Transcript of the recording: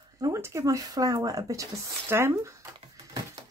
And I want to give my flower a bit of a stem.